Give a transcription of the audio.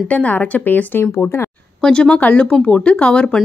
அந்த அரைச்ச பேஸ்ட்டையும் போட்டு கொஞ்சமாக கல்லுப்பும் போட்டு கவர் பண்ணி.